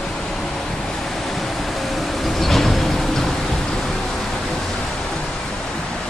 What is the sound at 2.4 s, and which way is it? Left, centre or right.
Vehicle, centre.